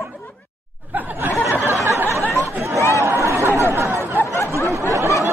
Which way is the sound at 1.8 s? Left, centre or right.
Right.